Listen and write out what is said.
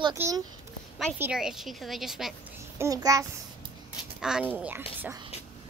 Looking, my feet are itchy because I just went in the grass. Yeah, so.